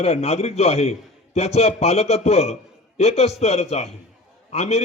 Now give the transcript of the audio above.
नागरिक जो आहे त्याचं पालकत्व एकच स्तरच आहे.